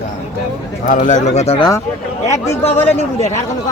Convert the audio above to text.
ভালো লাগলো কথাটা। একদিক বাবালে নিবুলে আর কোনো।